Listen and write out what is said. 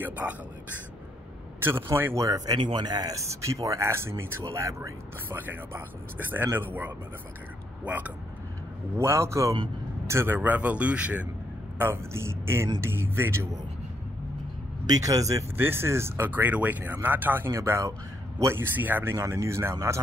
Apocalypse. To the point where if anyone asks, people are asking me to elaborate the fucking apocalypse. It's the end of the world, motherfucker. Welcome. Welcome to the revolution of the individual. Because if this is a great awakening, I'm not talking about what you see happening on the news now. I'm not talking